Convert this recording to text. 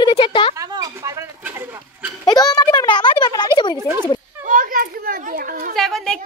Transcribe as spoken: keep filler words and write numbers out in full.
দিয়েছে একটা। এই তো মারতে পারবে না, মারতে পারবে না, নিচে পড়ে গেছে, নিচে পড়ে। এখন।